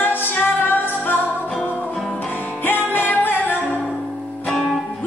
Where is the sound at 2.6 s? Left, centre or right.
Left.